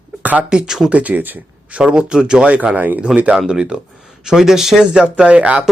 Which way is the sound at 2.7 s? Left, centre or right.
Right.